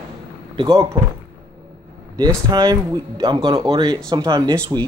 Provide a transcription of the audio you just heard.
The GoPro. This time, I'm going to order it sometime this week.